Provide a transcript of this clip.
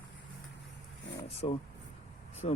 Są.